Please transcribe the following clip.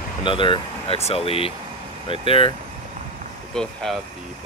Another XLE right there. They both have the